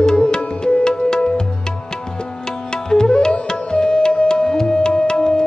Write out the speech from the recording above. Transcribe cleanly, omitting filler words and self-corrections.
(no speech)